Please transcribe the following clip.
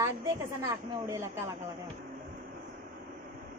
आग दे कसा नाक में उड़ेला काला काला काला।